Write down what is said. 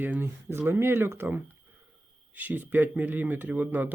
З ламельок там 6-5 мм одна.